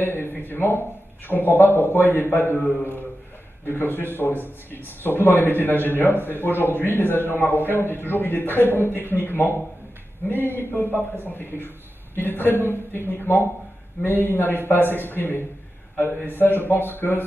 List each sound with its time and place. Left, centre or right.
0.0 s a man's voice: left